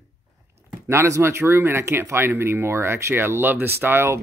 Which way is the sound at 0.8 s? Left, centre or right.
Right.